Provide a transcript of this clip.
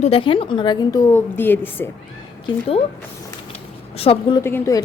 দেখেন ওনারা কিন্তু দিয়ে দিছে, কিন্তু সবগুলোতে কিন্তু।